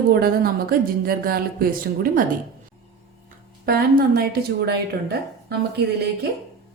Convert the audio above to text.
കൂടാതെ നമുക്ക് ginger garlic പേസ്റ്റും കൂടി മതി. പാൻ നന്നായിട്ട് ചൂടായിട്ടുണ്ട്. നമുക്കിതിലേക്ക്